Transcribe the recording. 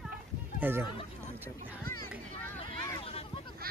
大丈夫、大丈夫。